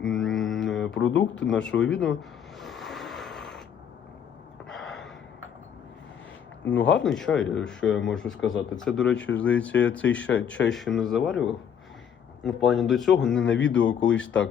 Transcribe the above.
продукт нашого відео. Ну, гарний чай, що я можу сказати. Це, до речі, здається, я цей чай ще не заварював. Ну, в плані до цього, не на відео колись так.